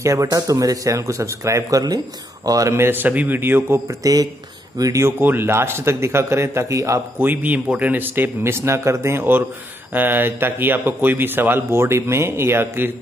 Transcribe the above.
किया बेटा तो मेरे चैनल को सब्सक्राइब कर लें और मेरे सभी वीडियो को, प्रत्येक वीडियो को लास्ट तक देखा करें ताकि आप कोई भी important step miss ना कर दें और ताकि आपका कोई भी सवाल बोर्ड में या